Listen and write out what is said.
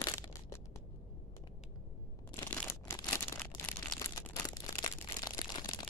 (no speech)